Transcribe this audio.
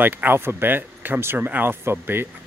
Like alphabet comes from alphabet.